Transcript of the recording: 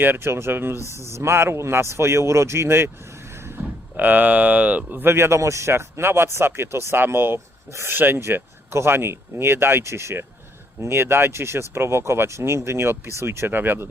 Śmiercią, żebym zmarł na swoje urodziny. We wiadomościach na WhatsAppie to samo, wszędzie. Kochani, nie dajcie się. Nie dajcie się sprowokować. Nigdy nie odpisujcie.